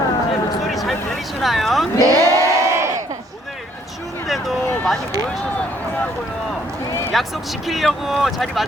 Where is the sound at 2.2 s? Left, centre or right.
Right.